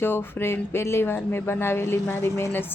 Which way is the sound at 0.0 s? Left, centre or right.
Left.